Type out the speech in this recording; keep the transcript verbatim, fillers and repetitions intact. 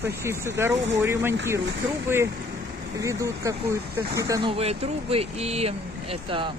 Почти всю дорогу ремонтируют трубы, ведут какие-то новые трубы и это.